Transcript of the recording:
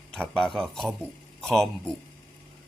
ถัดมาก็คอมบุคอมบุ